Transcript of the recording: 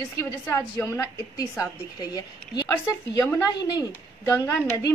जिसकी वजह से आज यमुना इतनी साफ दिख रही है। ये और सिर्फ यमुना ही नहीं, गंगा नदी।